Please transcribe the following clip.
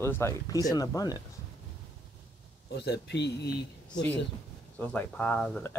It's like peace and abundance. What's that? P-E? C. So it's like positive.